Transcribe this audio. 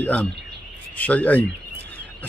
شيئين.